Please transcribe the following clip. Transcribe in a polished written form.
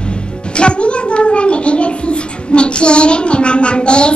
Los niños no dudan de que yo existo. Me quieren, me mandan besos.